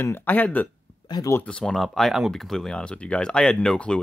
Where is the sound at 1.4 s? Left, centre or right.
Centre.